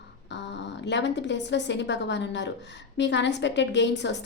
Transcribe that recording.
11th ప్లేస్లో శని భగవాన్ ఉన్నారు. మీకు అన్ఎక్స్పెక్టెడ్ గెయిన్స్ వస్తాయి.